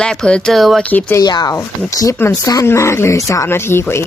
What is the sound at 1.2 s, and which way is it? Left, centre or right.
Speech, left.